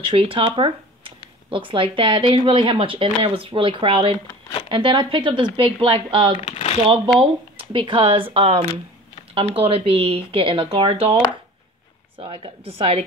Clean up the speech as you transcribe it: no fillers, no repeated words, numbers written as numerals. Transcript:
Tree topper. Looks like that. They didn't really have much in there. It was really crowded. And then I picked up this big black dog bowl because I'm going to be getting a guard dog. So I decided.